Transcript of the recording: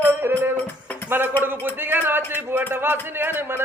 తీరలేదు. మన కొడుకు బుద్ధిగానే వచ్చి భూంట వాసిని కానీ మన.